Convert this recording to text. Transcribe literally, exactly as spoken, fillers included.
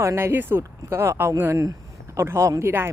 ในที่สุดก็เอาเงินเอาทองที่ได้